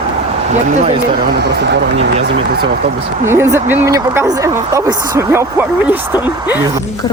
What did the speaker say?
Як ти Немає історії, вони просто порвані, я замітив це в автобусі. Він мені показує в автобусі, що в нього порвані штани.